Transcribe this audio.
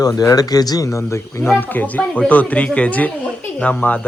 ಒಂದು 2 ಕೆಜಿ, ಇನ್ನೊಂದು ಕೆಜಿ, ಒಟ್ಟು 3 ಕೆಜಿ. ನಮ್ಮ.